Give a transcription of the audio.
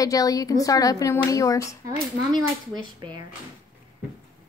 Jelly, you can start opening one of yours. Mommy likes Wish Bear.